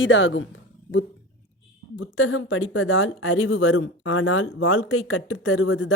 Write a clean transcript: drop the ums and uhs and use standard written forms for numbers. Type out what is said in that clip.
எளிதாகும். புத்தகம் படிப்பதால் அறிவு வரும். ஆனால் வாழ்க்கை கற்றுத் தருவது.